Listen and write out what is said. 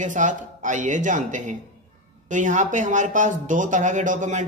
के साथ, आइए जानते हैं। तो यहाँ पे हमारे पास दो तरह के डॉक्यूमेंट।